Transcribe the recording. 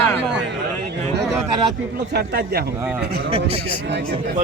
રાજપીપળો સડતા જ જાઉં.